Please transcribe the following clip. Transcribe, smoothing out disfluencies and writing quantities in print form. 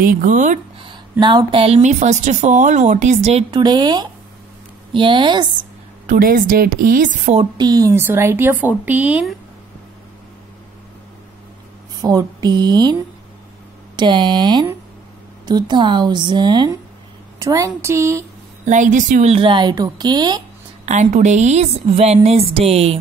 Very good. Now tell me first of all, what is date today? Yes, today's date is 14. So write here 14. 14 10 2020. Like this you will write, okay? And today is Wednesday.